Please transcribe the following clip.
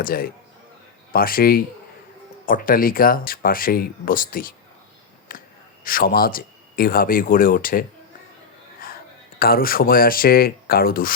যায়। পাশেই অট্টালিকা, পাশেই বস্তি। সমাজ এভাবেই গড়ে ওঠে। কারো সময় আসে, কারো।